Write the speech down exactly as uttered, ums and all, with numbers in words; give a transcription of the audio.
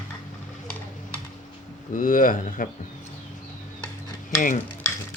เกลือนะครับ แห้ง